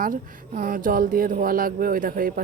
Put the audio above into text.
আর জল দিয়ে ধোয়া লাগবে। ওই দেখো এই।